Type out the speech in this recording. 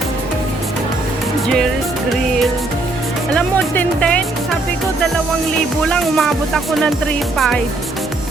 Gerry's Grill. Alam mo, Tintin, sabi ko 2,000 lang, umabot ako ng 3,500.